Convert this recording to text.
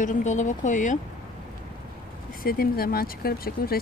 Dolaba koyuyorum. İstediğim zaman çıkarıp çıkarıp.